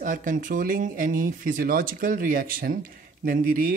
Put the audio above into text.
Are controlling any physiological reaction, then the rate